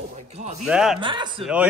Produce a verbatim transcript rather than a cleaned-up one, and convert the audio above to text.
Oh my God, these are That, massive, oh.